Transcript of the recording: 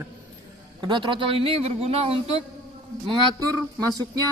Kedua throttle ini berguna untuk mengatur masuknya